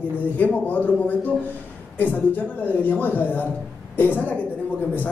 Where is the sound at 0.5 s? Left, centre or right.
Left.